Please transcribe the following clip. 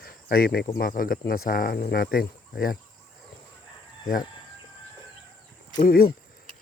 Ay, may kumakagat na sa ano natin. Ayan. Ayan. Uy, yun.